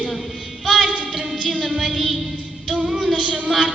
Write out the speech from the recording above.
Пальці тремтіли малі, тому наша Марта.